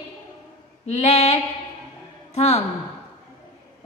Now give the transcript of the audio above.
Leg, thumb.